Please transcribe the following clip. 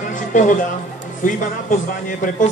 Či Pohoda sú iba na pozvanie pre.